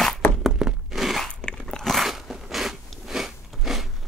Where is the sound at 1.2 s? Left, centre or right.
Centre.